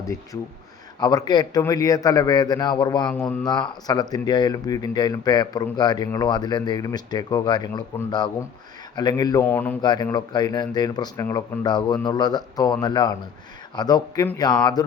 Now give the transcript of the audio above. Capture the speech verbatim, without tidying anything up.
സാധിച്ചു. അവർക്ക് ഏറ്റവും വലിയ തലവേദന അവർ വാങ്ങുന്ന സ്ഥലത്തിന്റെ ആയാലും വീടിന്റെ ആയാലും പേപ്പറും കാര്യങ്ങളും അതിലെന്തെങ്കിലും മിസ്റ്റേക്കോ കാര്യങ്ങളൊക്കെ ഉണ്ടാകും, അല്ലെങ്കിൽ ലോണും കാര്യങ്ങളൊക്കെ അതിന് എന്തെങ്കിലും പ്രശ്നങ്ങളൊക്കെ ഉണ്ടാകും എന്നുള്ളത് തോന്നലാണ്. അതൊക്കെയും യാതൊരു.